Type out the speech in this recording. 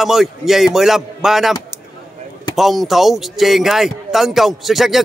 30, nhì 15, 3 năm. Phòng thủ chuyền 2, tấn công xuất sắc nhất.